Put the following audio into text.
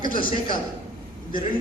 பக்கத்துல சேர்க்காது. இந்த ரெண்டு.